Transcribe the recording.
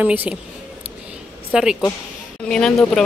A mí sí. Está rico. También ando probando.